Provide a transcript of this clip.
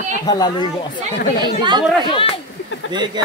Malaligo. Vamos, Recio. Dije que